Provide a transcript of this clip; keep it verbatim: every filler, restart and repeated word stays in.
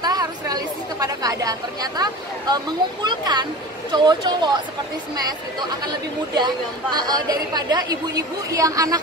Kita harus realistis kepada keadaan. Ternyata e, mengumpulkan cowok-cowok seperti Smash gitu akan lebih mudah e, e, daripada ibu-ibu yang anak.